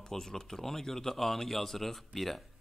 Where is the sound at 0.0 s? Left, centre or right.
Centre.